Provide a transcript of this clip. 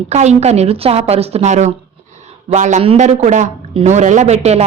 ఇంకా ఇంకా నిరుత్సాహపరుస్తున్నారో వాళ్ళందరూ కూడా నోరెళ్లబెట్టేలా.